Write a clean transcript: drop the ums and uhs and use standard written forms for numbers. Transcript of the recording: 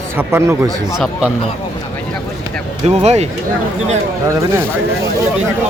56 কইছি। 56। দেবো ভাই, দেওয়া যাবে না?